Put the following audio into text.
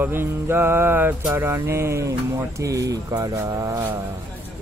গোবিন্দ চরণে মতি কর।